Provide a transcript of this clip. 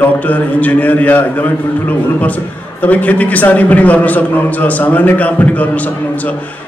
Doctor, engineer या एकदमै ठुल्ठुलो हुनुपर्छ। तपाईँ खेती किसानी पनि गर्न सक्नुहुन्छ, सामान्य काम पनि गर्न सक्नुहुन्छ।